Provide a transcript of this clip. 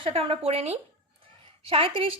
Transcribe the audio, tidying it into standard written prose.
সেটা আমরা পড়ে নিই। 37।